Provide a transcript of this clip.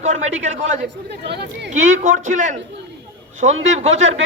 Medical কলেজে কি করছিলেন সন্দীপ ঘোষের?